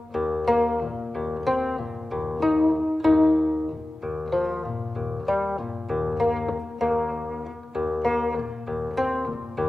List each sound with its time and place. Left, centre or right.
0.1 s music: centre
1.4 s zither: centre
2.3 s pizzicato: centre
4.3 s music: centre
7.7 s music: centre
8.1 s music: centre
8.9 s pizzicato: centre
9.6 s music: centre